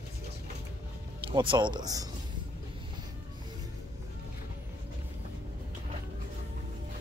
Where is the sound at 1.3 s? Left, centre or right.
Centre.